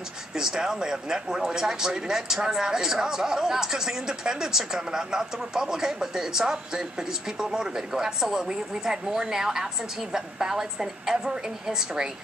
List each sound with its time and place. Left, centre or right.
0.3 s speech: centre